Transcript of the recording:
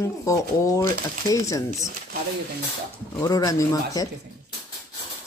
For all occasions. 다르게 생겼어. 오로라 뉴마켓. 맛있게 생겼어.